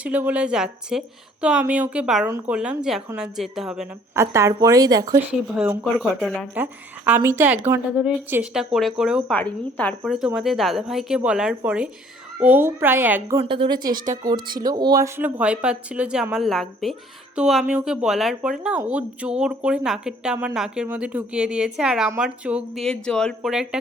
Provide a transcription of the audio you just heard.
ছিল বলে যাচ্ছে, তো আমি ওকে বারণ করলাম যে এখন আর যেতে হবে না। আর তারপরেই দেখো সেই ভয়ঙ্কর ঘটনাটা। আমি তো 1 ঘন্টা ধরে চেষ্টা করে করেও পারিনি। তারপরে তোমাদের দাদাভাইকে বলার পরে ও প্রায় 1 ঘন্টা ধরে চেষ্টা করছিল। ও আসলে ভয় পাচ্ছিল যে আমার লাগবে। তো আমি ওকে বলার পরে না ও জোর করে নাকেরটা আমার নাকের মধ্যে ঢুকিয়ে দিয়েছে, আর আমার চোখ দিয়ে জল পড়ে একটা।